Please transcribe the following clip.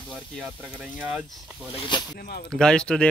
द्वार की यात्रा करेंगे आज भोले की बस्ती। गाइस तो देख।